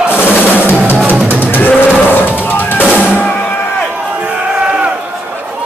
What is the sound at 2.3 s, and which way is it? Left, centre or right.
Drum, left.